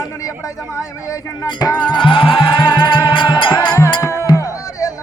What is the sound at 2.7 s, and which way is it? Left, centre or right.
Music, left.